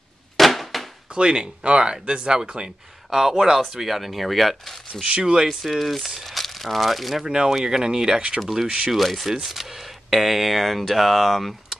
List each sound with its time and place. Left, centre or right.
0.4 s a sound: centre
1.1 s speech: centre
3.7 s speech: centre
5.0 s speech: centre
5.6 s speech: centre
7.2 s speech: centre
8.4 s speech: centre